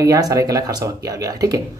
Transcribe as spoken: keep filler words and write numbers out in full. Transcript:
गया है, सरायकेला खरसावां किया गया है, ठीक है।